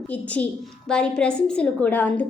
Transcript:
ఇచ్చి వారి ప్రశంసలు కూడా.